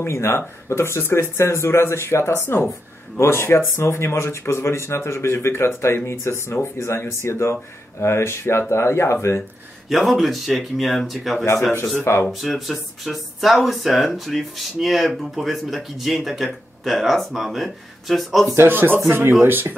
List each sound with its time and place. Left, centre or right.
0.0 s speech: left
9.8 s speech: centre
12.0 s speech: left
12.3 s speech: centre
18.4 s speech: right
18.7 s speech: right